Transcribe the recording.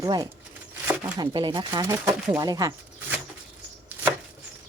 ด้วย ก็หั่นไปเลยนะคะ ให้ครบหัวเลยค่ะ